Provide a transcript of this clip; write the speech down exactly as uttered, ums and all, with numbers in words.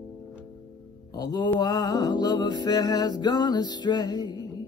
Although our love affair has gone astray.